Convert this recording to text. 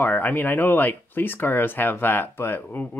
I mean, I know like police cars have that, but